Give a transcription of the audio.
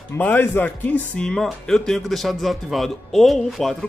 Mas aqui em cima eu tenho que deixar desativado ou o 4K.